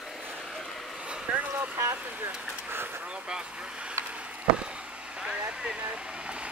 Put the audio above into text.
Turn a little passenger. Turn a little passenger. Okay, that's good enough.